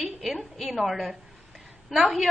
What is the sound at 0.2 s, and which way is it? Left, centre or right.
Speech, centre.